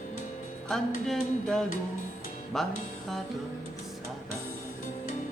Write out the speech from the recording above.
안 된다고 말하던 사람.